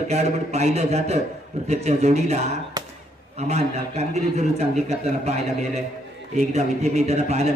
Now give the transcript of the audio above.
खेळाडू म्हणून पाहिलं जातं, पण त्याच्या जोडीला अमान कामगिरी जरूर चांगली करताना पाहायला मिळालंय. एकदा इथे मी त्यांना पाहायला.